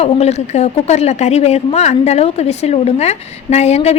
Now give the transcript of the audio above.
உங்களுக்கு குக்கரில் கறி வேகுமோ அந்த அளவுக்கு விசில் விடுங்க. நான் எங்கள்